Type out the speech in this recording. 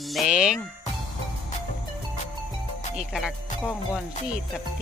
แดง เอกลักษณ์ของบอนสีทับท